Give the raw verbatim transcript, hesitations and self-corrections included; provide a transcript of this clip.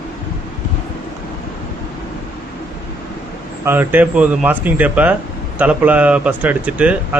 Tape வந்து masking டேப்பை தலைப்பில் ஃபஸ்ட்டு அடிச்சுட்டு.